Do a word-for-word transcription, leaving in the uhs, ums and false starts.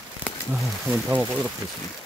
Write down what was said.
아, 한번 담아보도록 하겠습니다.